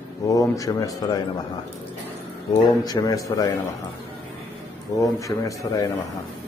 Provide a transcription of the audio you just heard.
ఓం క్షమేశ్వరాయ నమః. ఓం క్షమేశ్వరాయ నమః. ఓం క్షమేశ్వరాయ నమః.